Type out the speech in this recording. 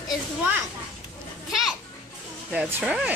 Is 1. 10. That's right.